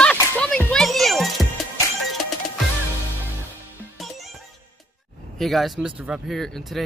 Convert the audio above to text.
Coming with you! Hey guys, Mr. Rupp here, and today